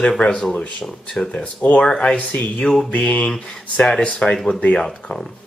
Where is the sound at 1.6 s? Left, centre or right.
Left.